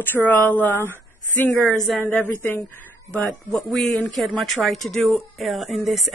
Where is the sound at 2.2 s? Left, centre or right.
Left.